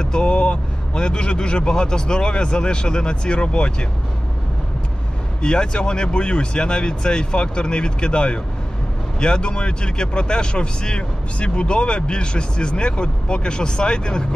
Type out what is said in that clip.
То вони дуже-дуже багато здоров'я залишили на цій роботі. І я цього не боюсь, я навіть цей фактор не відкидаю. Я думаю тільки про те, що всі будови, більшості з них, от поки що сайдинг.